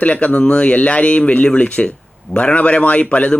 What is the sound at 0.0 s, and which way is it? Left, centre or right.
Speech, left.